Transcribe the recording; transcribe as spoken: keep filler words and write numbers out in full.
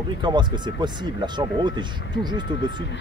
Comment est-ce que c'est possible? La chambre haute est tout juste au-dessus.